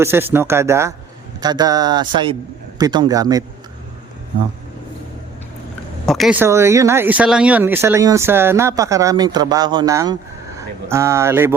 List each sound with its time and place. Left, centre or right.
0.0 s speech: centre
6.1 s speech: centre